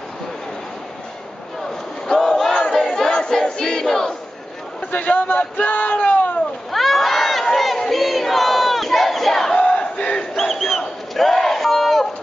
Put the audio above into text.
¡Cobardes y asesinos! Se llama Claro. ¡Asesino! ¡Resistencia! ¡Resistencia!